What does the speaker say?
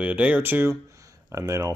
A day or two, and then I'll